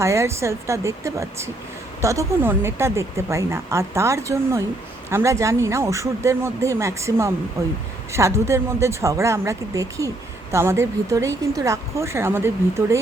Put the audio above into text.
Higher সেলফটা দেখতে পাচ্ছি, ততক্ষণ অন্যেরটা দেখতে পাই না। আর তার জন্যই আমরা জানি না অসুরদের মধ্যেই ম্যাক্সিমাম, ওই সাধুদের মধ্যে ঝগড়া আমরা কি দেখি? তো আমাদের ভিতরেই কিন্তু রাক্ষস, আর আমাদের ভিতরেই।